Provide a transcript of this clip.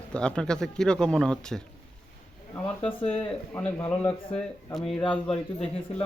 তো আপনার কাছে কীরকম মনে হচ্ছে? আমার কাছে অনেক ভালো লাগছে। আমি রাজবাড়িতে দেখেছিলাম।